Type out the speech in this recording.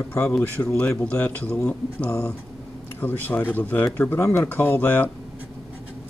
I probably should have labeled that to the other side of the vector, but I'm going to call that